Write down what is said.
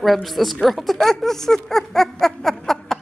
Rubs this girl does.